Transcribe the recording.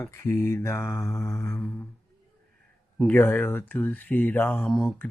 খিদাম। Jayatu Sri Ramakrishna.